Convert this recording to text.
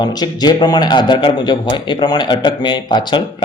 છે. જે પ્રમાણે આધાર કાર્ડ મુજબ હોય એ પ્રમાણે અટક મેં પાછળ.